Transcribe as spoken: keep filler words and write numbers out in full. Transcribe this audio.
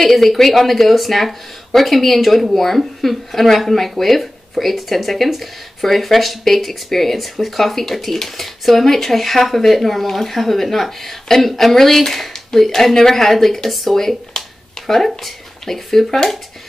Is a great on-the-go snack or can be enjoyed warm. Hmm. Unwrap in microwave for eight to ten seconds for a fresh baked experience with coffee or tea. So I might try half of it normal and half of it not. I'm, I'm really, like, I've never had like a soy product, like food product.